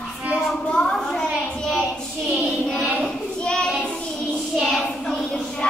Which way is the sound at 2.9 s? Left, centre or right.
Centre.